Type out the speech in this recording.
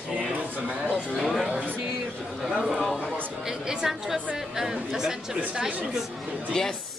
Is Antwerp a centre for diamonds? Yes.